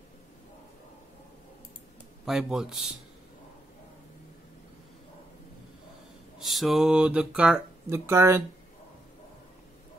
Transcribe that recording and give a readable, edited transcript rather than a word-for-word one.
5 volts. So the current